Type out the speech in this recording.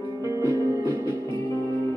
(no speech)